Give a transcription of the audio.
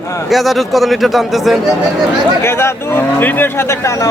গেজা দুধ কত লিটার টানতেছেন? গেদা দুধ লিটারের সাথে টানা।